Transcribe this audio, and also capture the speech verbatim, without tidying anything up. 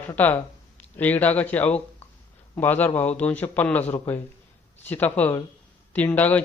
बटाटा एक डागाची आवक, बाजारभाव दोनशे पन्नास रुपये. सीताफळ तीन डागाची.